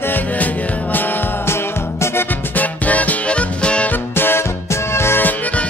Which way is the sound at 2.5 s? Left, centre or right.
Left.